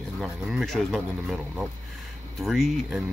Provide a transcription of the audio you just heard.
And 9. Let me make sure there's nothing in the middle. Nope. 3 and